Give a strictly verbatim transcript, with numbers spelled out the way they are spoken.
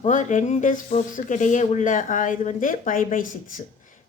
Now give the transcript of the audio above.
அப்போது ரெண்டு ஸ்போக்ஸுக்கு இடையே உள்ள இது வந்து by by six.